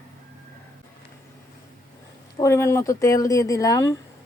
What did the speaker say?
পরিমাণ মতো তেল দিয়ে দিলাম।